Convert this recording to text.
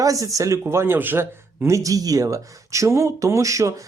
Це лікування вже недієве. Чому? Тому що